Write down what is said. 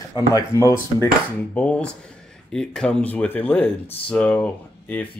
Unlike most mixing bowls, it comes with a lid. So if